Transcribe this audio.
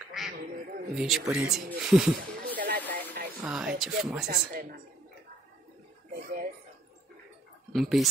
Vin și părinții. Ai, ce frumoase sunt. Un peisaj.